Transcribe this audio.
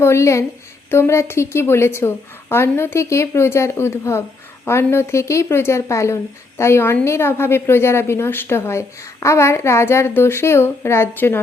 বললেন, তোমরা ঠিকই বলেছ, অন্ন থেকে প্রজার উদ্ভব, অন্ন থেকেই প্রজার পালন, তাই অন্নের অভাবে প্রজারা বিনষ্ট হয়। আবার রাজার দোষেও রাজ্য।